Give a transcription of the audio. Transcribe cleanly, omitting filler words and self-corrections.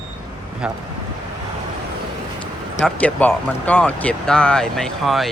นะครับ ครับเก็บเบาะมันก็เก็บได้ไม่ค่อย